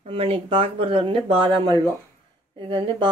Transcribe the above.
நம்ம இன்றைக்கி பார்க்க போகிறது வந்து பாதாம் அல்வா. இதுக்கு வந்து